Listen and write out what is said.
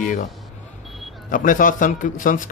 अपने साथ।